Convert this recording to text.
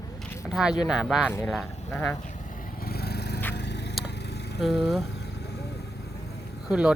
มาถ่ายอยู่หน้าบ้านนี่แหละนะฮะ เออ ขึ้นรถ